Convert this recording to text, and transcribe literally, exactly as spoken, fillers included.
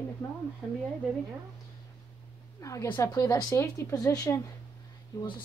McMillan, N B A, baby. Yeah. Now I guess I play that safety position. He was a